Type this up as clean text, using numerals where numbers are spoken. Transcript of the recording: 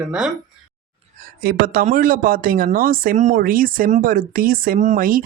இருந்தேன். இப்போ தமிழில் பார்த்தீங்கன்னா செம்மொழி, செம்பருத்தி, செம்மை,